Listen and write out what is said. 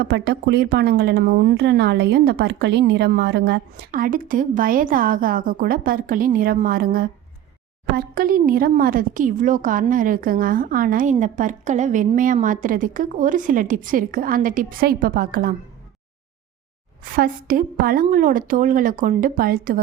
பட்ட குளிர்பானங்களை நம்ம உண்றனாலையும் இந்த பற்களின் நிறம் மாறுங்க. அடுத்து வயது ஆக ஆக கூட பற்களின் நிறம் மாறுங்க. பற்களின் நிறம் மாறுறதுக்கு இவ்வளோ காரணம் இருக்குங்க. ஆனால் இந்த பற்களை வெண்மையாக மாற்றுறதுக்கு ஒரு சில டிப்ஸ் இருக்குது. அந்த டிப்ஸை இப்போ பார்க்கலாம். ஃபஸ்ட்டு பழங்களோட தோல்களை கொண்டு பல்.